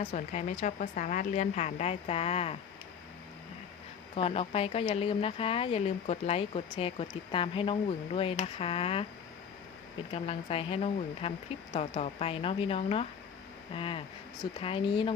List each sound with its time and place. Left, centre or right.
0.0 s a woman's voice: left
4.1 s a woman's voice: left
10.1 s a woman's voice: left